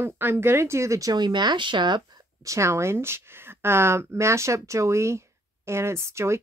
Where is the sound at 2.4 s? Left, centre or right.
Right.